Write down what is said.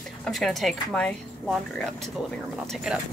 I'm just gonna take my laundry up to the living room and I'll take it up.